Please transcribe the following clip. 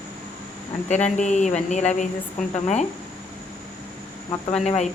అంతేనండి, ఇవన్నీ ఇలా వేసేసుకుంటామే. మొత్తం అన్నీ.